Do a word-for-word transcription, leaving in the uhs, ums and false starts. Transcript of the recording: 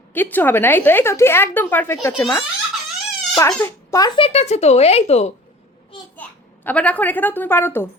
কিচ্ছু হবে না। এই তো, এই তো, ঠিক একদম পারফেক্ট আছে মা, পারফেক্ট পারফেক্ট আছে তো, এই তো। আবার রাখো, রেখে দাও, তুমি পারো তো।